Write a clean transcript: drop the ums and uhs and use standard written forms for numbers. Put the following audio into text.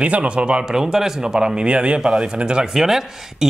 No solo para el Pregúntale, sino para mi día a día y para diferentes acciones.